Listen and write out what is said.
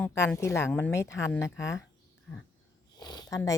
องกันทีหลังมันไม่ทันนะคะ ท่านใด